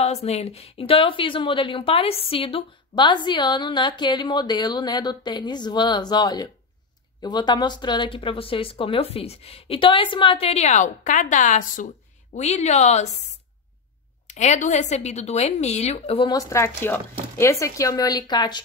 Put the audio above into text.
Nele. Então, eu fiz um modelinho parecido, baseando naquele modelo, né, do tênis Vans, olha. Eu vou estar mostrando aqui pra vocês como eu fiz. Então, esse material, cadarço, o ilhós, é do recebido do Emílio. Eu vou mostrar aqui, ó. Esse aqui é o meu alicate.